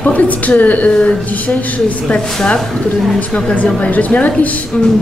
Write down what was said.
Powiedz, czy dzisiejszy spektakl, który mieliśmy okazję obejrzeć, miał jakieś